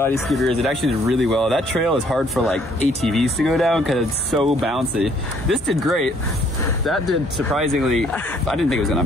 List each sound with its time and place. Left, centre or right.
0.0 s speech: centre
7.5 s speech: centre